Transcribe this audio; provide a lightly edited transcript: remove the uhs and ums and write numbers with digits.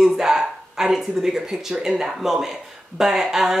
That I didn't see the bigger picture in that moment. But